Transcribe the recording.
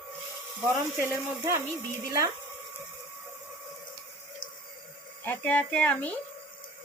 গরম তেলের মধ্যে আমি দিয়ে দিলাম। একে একে আমি।